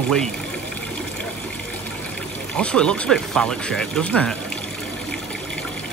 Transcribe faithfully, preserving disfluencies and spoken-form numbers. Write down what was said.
Wheat. Also, it looks a bit phallic shaped, doesn't it?